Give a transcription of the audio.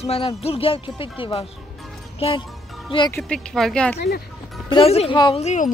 Dur gel, köpek var. Gel. Rüya, köpek var, gel. Birazcık havlıyor.